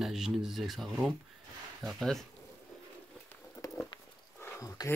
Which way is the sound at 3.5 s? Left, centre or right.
Left.